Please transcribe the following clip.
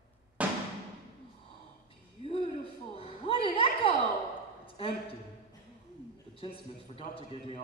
Beautiful. What an echo! It's empty. The tinsmith forgot to give me